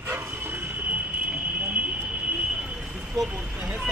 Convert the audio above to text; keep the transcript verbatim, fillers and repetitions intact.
इसको बोलते हैं।